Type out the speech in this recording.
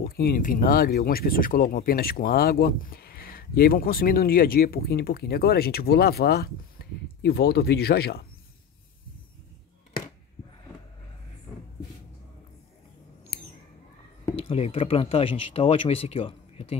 Pouquinho, vinagre, algumas pessoas colocam apenas com água. E aí vão consumindo no dia a dia, pouquinho em pouquinho. Agora, gente, eu vou lavar e volto ao vídeo já já. Olha aí, para plantar, gente, tá ótimo esse aqui, ó. Já tem.